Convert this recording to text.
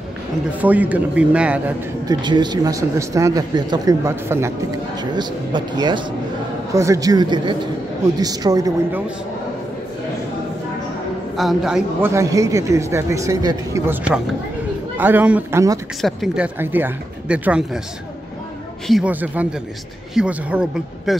And before you're going to be mad at the Jews, you must understand that we are talking about fanatic Jews. But yes, because a Jew did it, who destroyed the windows. And what I hated is that they say that he was drunk. I'm not accepting that idea, the drunkenness. He was a vandalist. He was a horrible person.